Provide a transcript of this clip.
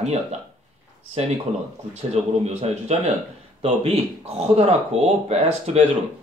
방이었다. 세미콜론. 구체적으로 묘사해 주자면 the big 커다랗고 best bedroom.